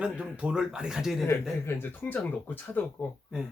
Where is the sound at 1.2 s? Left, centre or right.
Left.